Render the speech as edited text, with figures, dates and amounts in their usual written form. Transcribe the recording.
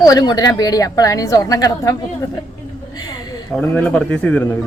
പോലും കൊണ്ടുവരാൻ പേടി. അപ്പോഴാണ് ഈ സ്വർണം കടത്താൻ പോകുന്നത്. അവിടെ നിന്നെല്ലാം പർച്ചേസ് ചെയ്തിരുന്നു?